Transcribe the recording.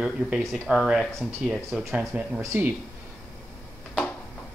Your basic RX and TX, so transmit and receive.